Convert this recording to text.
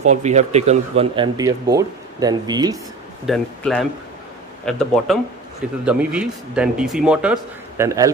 All, we have taken one MDF board, then wheels, then clamp at the bottom. This is dummy wheels, then DC motors, then L.